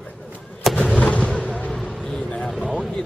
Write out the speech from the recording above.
いいね、やっぱ大きい。